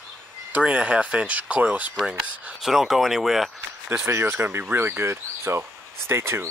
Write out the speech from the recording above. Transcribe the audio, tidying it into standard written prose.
3.5 inch coil springs. So don't go anywhere. This video is going to be really good, so stay tuned.